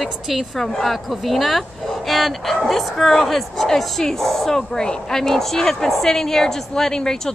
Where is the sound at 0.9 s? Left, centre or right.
Centre.